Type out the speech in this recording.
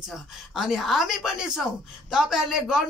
अनि हामी पनि छौँ। तपाईँहरूले गर्नु।